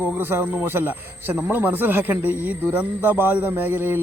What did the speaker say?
കോൺഗ്രസ് ആയാലും ഒന്നും മോശമല്ല. പക്ഷെ നമ്മൾ മനസ്സിലാക്കേണ്ടത് ഈ ദുരന്ത ബാധിത മേഖലയിൽ.